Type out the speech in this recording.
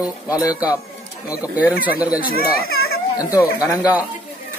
వాళ్ళ యొక్క పేరెంట్స్ అందరూ కలిసి కూడా ఎంతో ఘనంగా.